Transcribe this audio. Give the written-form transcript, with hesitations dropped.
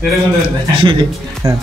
হ্যাঁ।